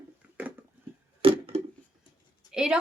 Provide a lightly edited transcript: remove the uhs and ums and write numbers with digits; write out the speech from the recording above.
এইরকম।